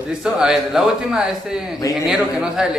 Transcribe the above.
¿Listo? A ver, la última de este ingeniero que no sabe leer.